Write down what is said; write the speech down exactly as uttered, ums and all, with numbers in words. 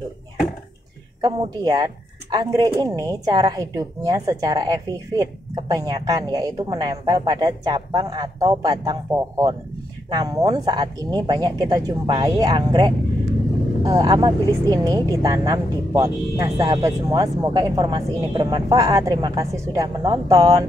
Kemudian anggrek ini cara hidupnya secara epifit kebanyakan, yaitu menempel pada cabang atau batang pohon. Namun saat ini banyak kita jumpai anggrek e, amabilis ini ditanam di pot. Nah sahabat semua, semoga informasi ini bermanfaat. Terima kasih sudah menonton.